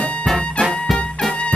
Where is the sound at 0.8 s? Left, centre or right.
Centre.